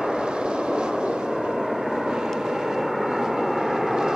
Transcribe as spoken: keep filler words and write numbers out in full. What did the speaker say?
(no speech)